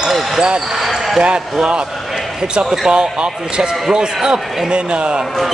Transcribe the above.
Oh, bad, bad block. Hits up the ball off the chest, rolls up, and then.